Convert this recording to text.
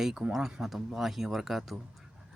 আলাইকুম রহমতুল্লাহি বরকাতু।